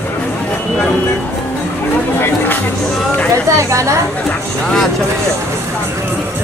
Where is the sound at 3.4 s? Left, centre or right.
Right.